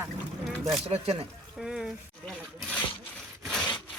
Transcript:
బెస్సలు వచ్చినాయి.